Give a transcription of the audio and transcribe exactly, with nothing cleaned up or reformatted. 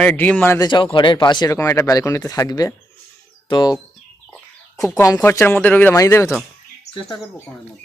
Dream বানাতে চাও, ঘরের পাশে এরকম একটা ব্যালকনিতে থাকবে, তো খুব কম খরচার মধ্যে রবিদা বানিয়ে দেবে তো? চেষ্টা করবো কমের মধ্যে।